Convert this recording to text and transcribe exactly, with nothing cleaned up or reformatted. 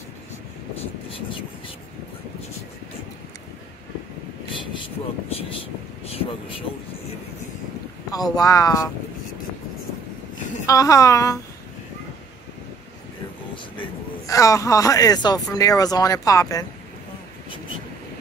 I said, bitch, that's why you smoke crack just like that. She struggled. She shrugged her shoulders and hit it again. Oh, wow. I said, let me hit that motherfucker. Uh-huh. There goes the neighborhood. Uh-huh. And so from there it was on and popping. Oh,